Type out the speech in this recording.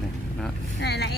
Đó. Này là.